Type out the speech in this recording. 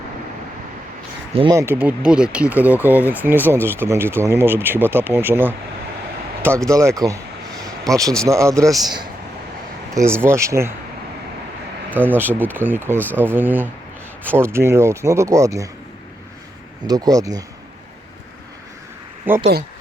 No mam tu budek kilka dookoła, więc nie sądzę, że to będzie to. Nie może być chyba ta połączona tak daleko. Patrząc na adres, to jest właśnie ta nasza budka Nichols Avenue, Fort Greene Road. No dokładnie. Dokładnie. No to.